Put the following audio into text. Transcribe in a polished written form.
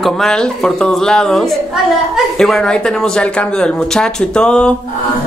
Comal por todos lados. Hola. Y bueno, ahí tenemos ya el cambio del muchacho y todo.